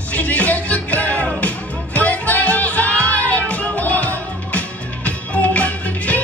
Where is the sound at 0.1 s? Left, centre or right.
Left.